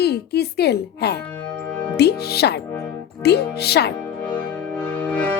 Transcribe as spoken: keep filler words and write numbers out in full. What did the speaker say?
কি স্কেল? হ্যাঁ, D sharp, D sharp.